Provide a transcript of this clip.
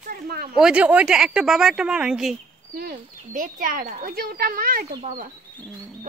ওই যে ওইটা একটা বাবা একটা মা নাকি? বেচারা। ওই যে ওটা মা, ওইটা বাবা।